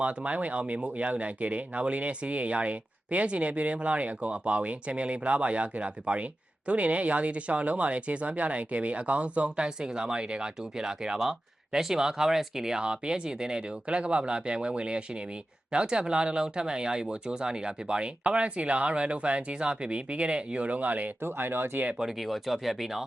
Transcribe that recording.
မှာသမိုင်းဝင်အောင်မြင်မှုအရယူနိုင်ခဲ့တဲ့နာပိုလီနဲ့စီးရီးရတဲ့ PSG နဲ့ပြည်တွင်းဖလားတွေအကုန်အပါအဝင်ချန်ပီယံလိဖလားပါရခဲ့တာဖြစ်ပါတယ်။သူအနေနဲ့ရာသီတစ်လျှောက်လုံးမှာလည်းခြေစွမ်းပြနိုင်ခဲ့ပြီးအကောင်းဆုံးတိုက်စစ်ကစားသမားတွေထဲကတူဖြစ်လာခဲ့တာပါ။လက်ရှိမှာခါဗရက်စကီလီယာဟာ PSG အသင်းနဲ့အတူကလပ်ကမ္ဘာဖလားပြိုင်ပွဲဝင်လျက်ရှိနေပြီးနောက်ထပ်ဖလားတစ်လုံးထပ်မံရယူဖို့ကြိုးစားနေတာဖြစ်ပါတယ်။ခါဗရက်စကီလာဟာရိုနယ်ဒိုဖန်ကြီးစားဖြစ်ပြီးပြီးခဲ့တဲ့ယူရိုတုန်းကလည်းသူ့အိုင်ဒေါကြီးရဲ့ပေါ်တူဂီကိုကျော်ဖြတ်ပြီးနောက်